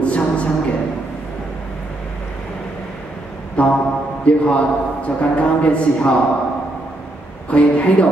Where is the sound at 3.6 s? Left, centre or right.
Left.